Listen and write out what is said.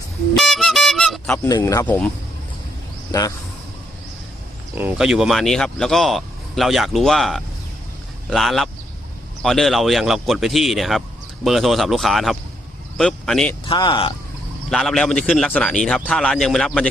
/1นะครับผม นะ ก็อยู่ประมาณนี้ครับ แล้วก็เราอยากรู้ว่า ร้านรับ ออเดอร์เรายังเรากดไปที่เนี่ยครับเบอร์โทรศัพท์ลูกค้านะครับ ปุ๊บอันนี้ถ้า ร้านรับแล้วมันจะขึ้นลักษณะนี้นะครับ ถ้าร้านยังไม่รับมันจะ